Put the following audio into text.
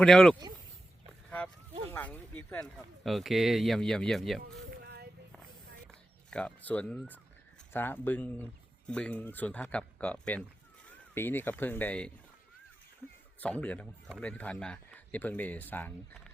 คนเดียวลูก ครับข้างหลังอีกเพื่อนครับ โอเค เยี่ยมเยี่ยมเยี่ยมเยี่ยม กับสวน สาบึงสวนผักกับก็เป็น ปีนี้ก็เพิ่งได้2 เดือนแล้วมั้ง2 เดือนที่ผ่านมาที่เพิ่งได้สร้าง